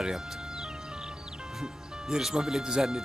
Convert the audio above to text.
Yaptık. Yarışma bile düzenledik.